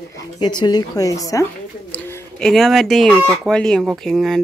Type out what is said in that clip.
Ge tuli kukozesa. Eno yabaddeyo enkoko, waliyo enkoko eŋŋanda.